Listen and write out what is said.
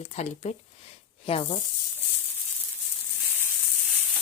थालीपीठ ह्यावर.